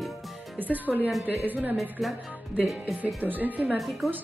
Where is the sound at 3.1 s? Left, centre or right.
Right.